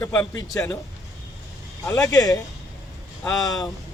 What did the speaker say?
పంపించాను. అలాగే.